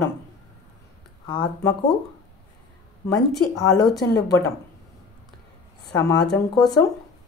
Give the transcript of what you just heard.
ఆత్మకు మంచి ఆలోచనలు ఇవ్వటం, సమాజం కోసం.